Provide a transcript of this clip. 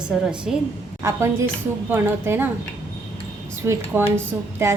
अशी आपण जे सूप बनवतोय ना, sweet corn soup, त्या.